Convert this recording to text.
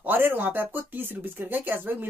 और यार वहाँ पे आपको 30 रुपीज करके कैशबैक मिल।